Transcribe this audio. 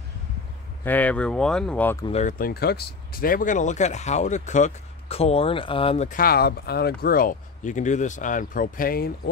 Hey everyone, welcome to Earthling Cooks. Today we're going to look at how to cook corn on the cob on a grill. You can do this on propane.